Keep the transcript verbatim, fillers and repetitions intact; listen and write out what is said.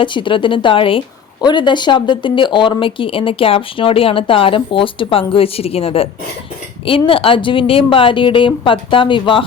ചിത്രത്തിന് താഴെ "ഒരു ദശാബ്ദത്തിന്റെ ഓർമ്മയ്ക്ക്" എന്ന ക്യാപ്ഷനോടെയാണ് താരം പോസ്റ്റ് പങ്കുവച്ചിരിക്കുന്നത്. ഇന്ന് അജുവിന്റെയും ഭാര്യയുടെയും പത്താം വിവാഹ.